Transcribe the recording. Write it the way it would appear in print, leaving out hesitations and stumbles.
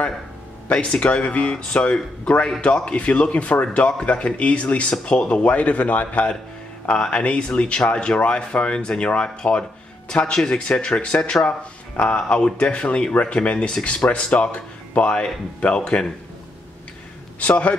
Basic overview. So great dock. If you're looking for a dock that can easily support the weight of an iPad and easily charge your iPhones and your iPod touches, etc., etc., I would definitely recommend this Xpressdock by Belkin. So I hope